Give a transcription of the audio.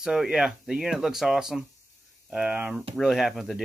So yeah, the unit looks awesome. I'm really happy with the